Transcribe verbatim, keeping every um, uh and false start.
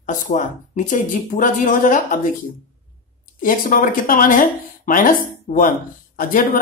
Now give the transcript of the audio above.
Square, नीचे जी पूरा zero हो जाएगा। अब देखिए एक्स बराबर कितना माने है माइनस वन और जेड।